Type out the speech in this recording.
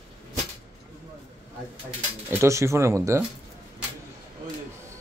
এটাও শিফনের মধ্যে।